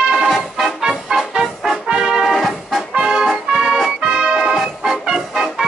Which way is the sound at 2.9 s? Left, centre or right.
Right.